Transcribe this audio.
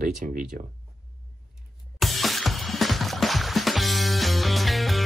Этим видео.